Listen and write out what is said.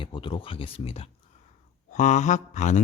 보도록 하겠습니다. 화학 반응.